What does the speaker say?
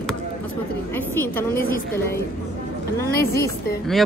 Посмотри, è finta, non esiste lei. Non esiste. Mio.